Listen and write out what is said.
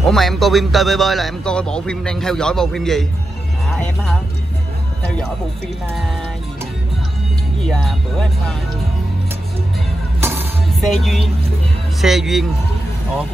Ủa mà em coi phim TVB là em coi bộ phim, đang theo dõi bộ phim gì? À, em hả? Theo dõi bộ phim gì bữa em Xe Duyên. Xe Duyên. Ủa?